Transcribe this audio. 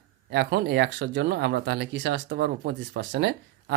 এখন এই 100-র জন্য আমরা তাহলে কিসে আসতে পারবো? 25%-এ।